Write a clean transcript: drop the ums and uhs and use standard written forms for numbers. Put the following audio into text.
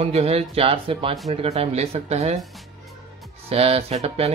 जो है 4 से 5 मिनट का टाइम ले सकता है सेटअप पे आने।